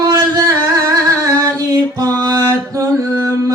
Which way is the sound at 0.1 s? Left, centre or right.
Right.